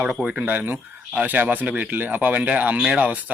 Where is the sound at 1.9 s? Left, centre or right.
Right.